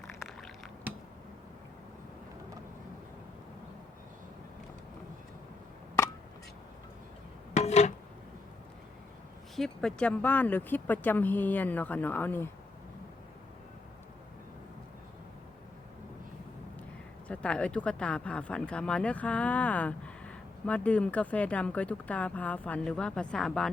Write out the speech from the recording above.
คลิปประจำบ้านหรือคลิปประจำเฮียนเนาะค่ะเนาะเอานี่ สไตล์เอ้ยตุ๊กตาพาฝันค่ะมาเนอะค่ะ มาดื่มกาแฟดำกับตุ๊กตาพาฝันหรือว่าภาษาบ้าน